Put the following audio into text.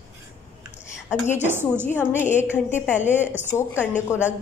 अब ये जो सूजी हमने 1 घंटे पहले सोक करने को रख